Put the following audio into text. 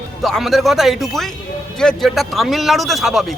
তো আমাদের কথা এইটুকুই যে যেটা তামিলনাড়ুতে স্বাভাবিক।